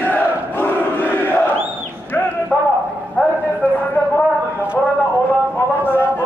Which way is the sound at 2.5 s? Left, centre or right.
Left.